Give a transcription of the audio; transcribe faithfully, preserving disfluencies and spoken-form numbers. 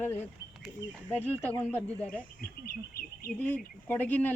Medal ತಗೊಂಡು ಬಂದಿದ್ದಾರೆ ಇಡೀ ಕೊಡಗಿನಲ್ಲಿ.